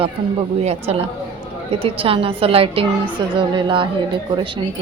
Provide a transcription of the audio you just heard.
आपण बघूया चला. किती छान असं लाइटिंग सजवलेलं आहे, डेकोरेशन.